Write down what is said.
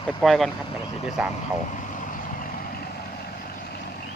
ไปปล่อยก่อนครับแล้วก็สิไปสามเขา